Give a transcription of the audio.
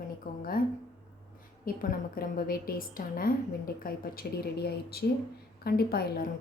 பண்ணிக்கோங்க. இப்போ நமக்கு ரொம்பவே டேஸ்ட்டான வெண்டைக்காய் பச்சடி ரெடி ஆயிடுச்சு. கண்டிப்பாக எல்லோரும்.